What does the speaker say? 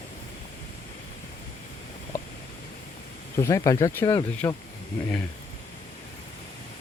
조상의 발자취라 그러죠. 예.